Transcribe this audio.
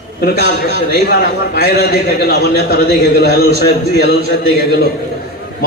কোনো কাজ হচ্ছে না। এইবার আমার ভাইরা দেখে গেল, আমার নেতারা দেখে গেল, হেলাল সাহেব, দুই হেলাল সাহেব দেখে গেল।